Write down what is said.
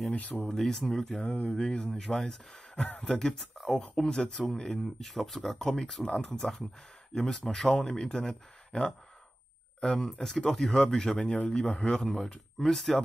Ihr nicht so lesen mögt, ja, lesen, ich weiß. Da gibt's auch Umsetzungen in, ich glaube sogar Comics und anderen Sachen. Ihr müsst mal schauen im Internet, ja. Es gibt auch die Hörbücher, wenn ihr lieber hören wollt. Müsst ihr aber